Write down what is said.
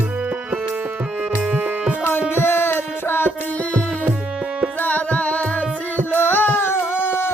সঙ্গের সাথী যারা ছিল।